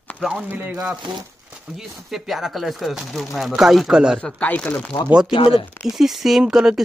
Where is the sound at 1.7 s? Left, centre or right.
Centre.